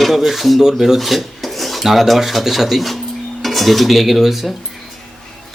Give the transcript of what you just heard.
বেশ সুন্দর বেরোচ্ছে নাড়া দেওয়ার সাথে সাথেই, যেটুকু লেগে রয়েছে।